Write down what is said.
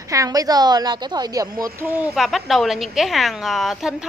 Hàng bây giờ là cái thời điểm mùa thu và bắt đầu là những cái hàng thân.